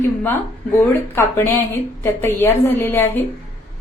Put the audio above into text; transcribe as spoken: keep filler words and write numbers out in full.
किंवा गोड कापण्या आहेत त्या तयार झालेल्या आहेत.